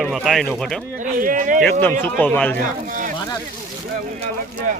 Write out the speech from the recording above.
કાંઈ ન ઘટે, એકદમ સૂકો માલ છે.